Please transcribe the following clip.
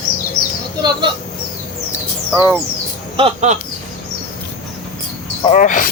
Oh. Ah.